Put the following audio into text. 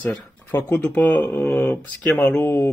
Făcut după schema lui.